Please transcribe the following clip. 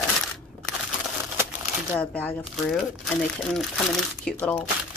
The bag of fruit, and they can come in these cute little